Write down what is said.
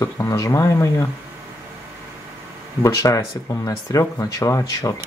Тут мы нажимаем ее. Большая секундная стрелка начала отсчет.